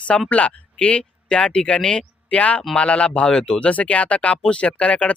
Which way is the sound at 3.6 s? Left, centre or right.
Left.